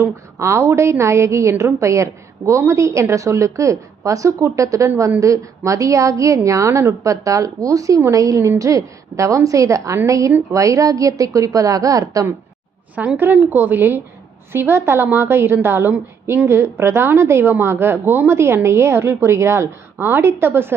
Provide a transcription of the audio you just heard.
ஆவுடை நாயகி என்றும் பெயர். கோமதி என்ற சொல்லுக்கு பசு கூட்டத்துடன் வந்து மதியாகிய ஞான நுட்பத்தால் ஊசி முனையில் நின்று தவம் செய்த அன்னையின் வைராகியத்தை குறிப்பதாக அர்த்தம். சங்கரன் கோவிலில் சிவ தலமாக இருந்தாலும் இங்கு பிரதான தெய்வமாக கோமதி அன்னையே அருள் புரிகிறாள். ஆடித்தபசு.